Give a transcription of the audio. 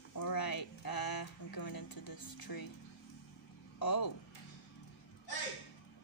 Alright, I'm going into this tree. Oh. Hey!